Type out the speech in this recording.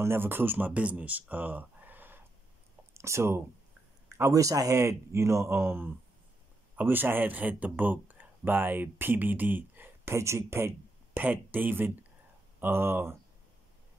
Never close my business. So I wish I had, I wish I had read the book by PBD, Patrick Pat David.